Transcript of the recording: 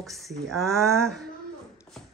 Si a.